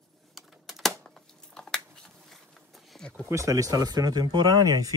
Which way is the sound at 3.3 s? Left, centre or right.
Right.